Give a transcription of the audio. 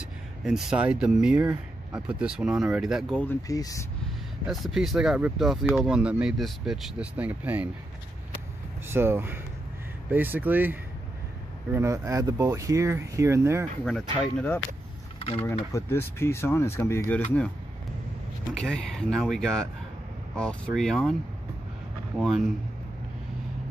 Inside the mirror, I put this one on already. That golden piece, that's the piece that got ripped off the old one that made this thing a pain. So basically, we're gonna add the bolt here, here, and there. We're gonna tighten it up. Then we're gonna put this piece on. It's gonna be as good as new. Okay, and now we got all three on. 1,